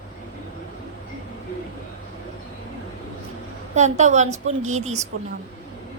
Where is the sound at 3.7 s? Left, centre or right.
Right.